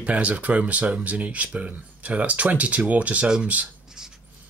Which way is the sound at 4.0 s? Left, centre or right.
Centre.